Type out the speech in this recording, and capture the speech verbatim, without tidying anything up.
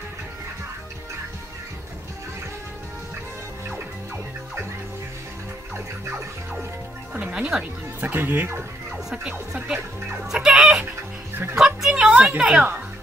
これ何ができんの？酒ゲー。酒、酒、酒、こっちに多いんだよ。